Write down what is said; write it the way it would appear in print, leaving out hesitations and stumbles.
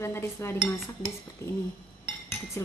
Dan tadi setelah dimasak dia seperti ini, kecil.